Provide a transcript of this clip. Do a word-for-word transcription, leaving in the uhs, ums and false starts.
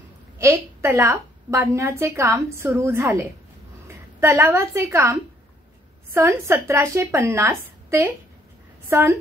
एक तलाव बांधण्याचे काम सुरू झाले. तलावाचे काम सन सतराशे पन्नास ते सन.